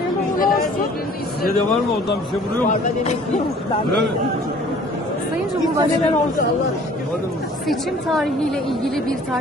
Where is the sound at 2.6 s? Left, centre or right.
Left.